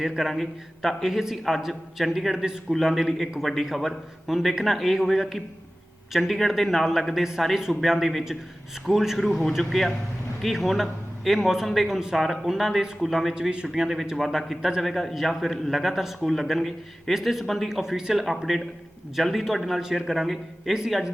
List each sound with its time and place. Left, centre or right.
0.0 s a man's voice: centre
17.7 s speech: centre